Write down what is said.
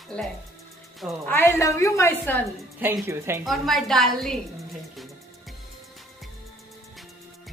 લે. I love you, my son. Thank you, thank you. Or my darling. Thank you.